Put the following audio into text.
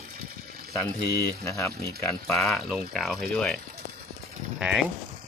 ซันทีนะครับ มีการฟ้าลงกาวให้ด้วย แผง